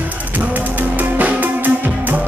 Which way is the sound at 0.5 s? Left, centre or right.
Right.